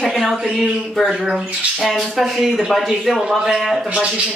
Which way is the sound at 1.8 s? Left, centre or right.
Centre.